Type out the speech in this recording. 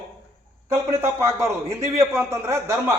ಕಲ್ಪನೆ ತಪ್ಪಾಗಬಾರ್ದು. ಹಿಂದವಿಯಪ್ಪ ಅಂತಂದ್ರೆ ಧರ್ಮ.